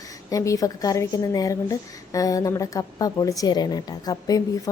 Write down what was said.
ഞാൻ ബീഫൊക്കെ കറി വയ്ക്കുന്ന നേരം കൊണ്ട് നമ്മുടെ കപ്പ പൊളിച്ച് തരാണ് കേട്ടോ. കപ്പയും ബീഫും.